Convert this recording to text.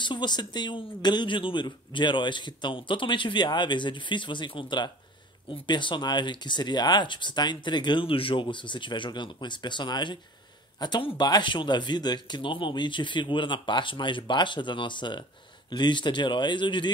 Você tem um grande número de heróis que estão totalmente viáveis, é difícil você encontrar um personagem que seria, tipo, você está entregando o jogo se você estiver jogando com esse personagem. Até um Bastion da vida, que normalmente figura na parte mais baixa da nossa lista de heróis, eu diria.